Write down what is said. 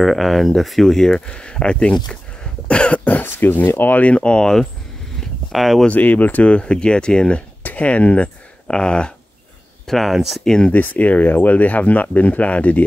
And a few here. I think, excuse me, all in all, I was able to get in 10 plants in this area. Well, they have not been planted yet.